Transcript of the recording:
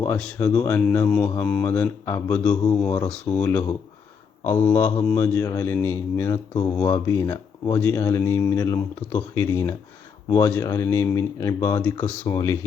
അഷ്ഹദു അന്ന മുഹമ്മദൻ അബ്ദുഹു വറസൂലുഹു. അല്ലാഹുമ്മ ജഅൽനി മിനത്ത് തവ്വാബീന വജ്അൽനി മിനൽ മുത്തത്വഹിരീന വജ്അൽനി മിൻ ഇബാദിക സ്വാലിഹീൻ.